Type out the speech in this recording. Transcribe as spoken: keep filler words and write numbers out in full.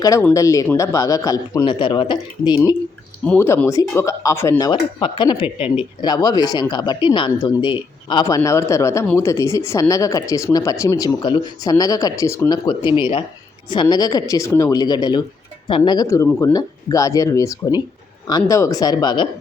ఇక్కడ ఉండలు లేకుండా బాగా కలుపుకున్న తర్వాత దీన్ని మూత మూసి ఒక half an hour పక్కన పెట్టండి. రవ్వ వేసాం కాబట్టి నానుతుంది. Half an hour తర్వాత మూత తీసి సన్నగా కట్ చేసుకున్న పచ్చిమిర్చి ముక్కలు, సన్నగా కట్ చేసుకున్న కొత్తిమీర, సన్నగా కట్ చేసుకున్న ఉల్లిగడ్డలు, సన్నగా తురుముకున్న గాజర్ వేసుకొని అంతా ఒకసారి బాగా.